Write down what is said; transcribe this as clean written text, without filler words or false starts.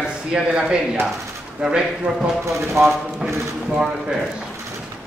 Garcia de la Peña, Director of Protocol Department, Ministry of Foreign Affairs.